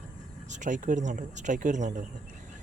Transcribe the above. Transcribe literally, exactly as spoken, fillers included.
Strike വരുന്നുണ്ട്, strike വരുന്നുണ്ട്.